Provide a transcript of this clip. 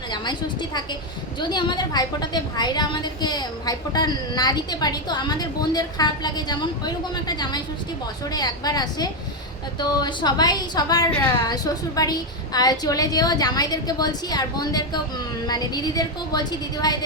জামাই ষষ্ঠী থাকে। যদি আমাদের ভাইফোঁটাতে ভাইরা আমাদেরকে ভাইফোঁটা না দিতে পারি তো আমাদের বোনদের খারাপ লাগে। যেমন ওইরকম একটা জামাই ষষ্ঠী বছরে একবার আসে। তো সবাই সবার শ্বশুরবাড়ি চলে যেও, জামাইদেরকে বলছি আর বোনদেরকেও, মানে দিদিদেরকেও বলছি, দিদিভাইদের।